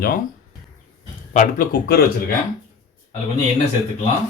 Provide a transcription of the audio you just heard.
கொஞ்சம் இப்போ அடுப்பில் குக்கர் வச்சுருக்கேன். அதில் கொஞ்சம் எண்ணெய் சேர்த்துக்கலாம்.